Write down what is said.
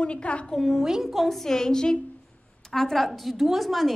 Comunicar com o inconsciente de duas maneiras.